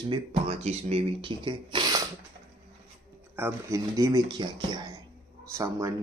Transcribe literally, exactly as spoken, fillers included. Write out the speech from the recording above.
इसमें पाँच, इसमें भी, ठीक है। अब हिंदी में क्या क्या है, सामान्य।